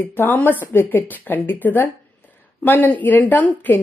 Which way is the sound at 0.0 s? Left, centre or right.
Left.